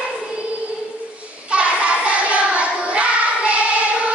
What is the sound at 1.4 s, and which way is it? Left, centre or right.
Child singing, right.